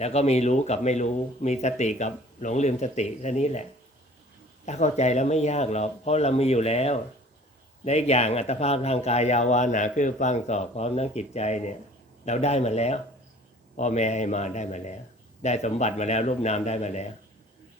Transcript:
แล้วก็มีรู้กับไม่รู้ มีสติกับหลงลืมสติแค่นี้แหละ ถ้าเข้าใจแล้วไม่ยากหรอก เพราะเรามีอยู่แล้ว และอีกอย่างอัตภาพทางกายยาวาหนาคือฟังศอกพร้อมทั้งจิตใจเนี่ย เราได้มาแล้ว พ่อแม่ให้มาได้มาแล้ว ได้สมบัติมาแล้วรูปนามได้มาแล้ว